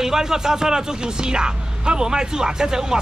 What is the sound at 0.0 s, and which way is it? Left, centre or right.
Speech, centre.